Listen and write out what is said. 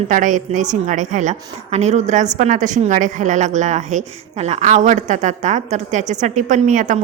कंटाळा येत नाही शिंगाडे खायला. आणि रुद्रांश पण आता शिंगाडे खायला लागला आहे, त्याला आवडतात आता. तर त्याच्यासाठी पण मी आता.